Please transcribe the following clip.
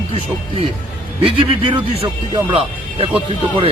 শক্তি, BJP বিরোধী শক্তিকে আমরা একত্রিত করে।